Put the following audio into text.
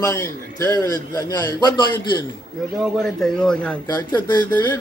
Man, chévere, ñaño. ¿Cuántos años tiene? Yo tengo 42 años. Te